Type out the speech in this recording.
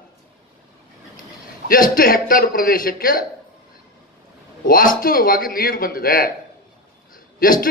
ಎಷ್ಟು ಹೆಕ್ಟೇರ್ ಪ್ರದೇಶಕ್ಕೆ ವಾಸ್ತವವಾಗಿ ನೀರು ಬಂದಿದೆ, ಎಷ್ಟು.